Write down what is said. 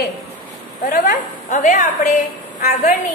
બરોબર? હવે આપણે આગળની.